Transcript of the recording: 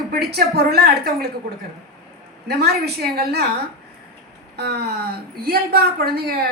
பிடிச்ச பொருளை அடுத்தவங்களுக்கு கொடுக்கறது, இந்த மாதிரி விஷயங்கள்லாம் இயல்பாக குழந்தைங்க.